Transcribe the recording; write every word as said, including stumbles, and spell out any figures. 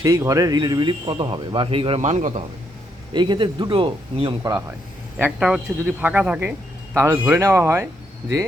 সেই ঘরের relative relief কত হবে বা সেই ঘরের মান কত হবে। এই ক্ষেত্রে দুটো নিয়ম করা হয়। একটা হচ্ছে, যদি ফাঁকা থাকে তাহলে ধরে নেওয়া হয় যে।